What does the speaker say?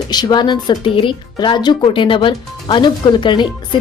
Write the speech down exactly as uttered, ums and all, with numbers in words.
Shivanand ಸತ್ತಿಗಿರಿ, Raju ಕೋಟೆನವರ್, Anoop Kulkarni.